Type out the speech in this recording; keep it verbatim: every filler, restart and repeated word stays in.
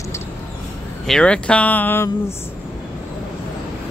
Here it comes.